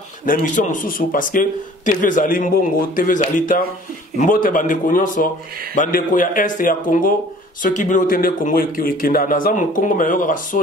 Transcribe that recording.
na émission mosusu, parce que TV ezali mbongo, TV ezali ta. Mbote bandeko nyonso, bandeko ya Est ya Congo. Soki bino te nde Congo ekenda. Naza mokongo, me nayokaka soni.